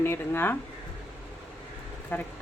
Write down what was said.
பண்ணிவிடுங்க. கரெக்டாக.